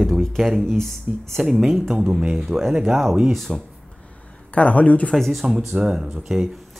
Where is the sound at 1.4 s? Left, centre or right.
Centre.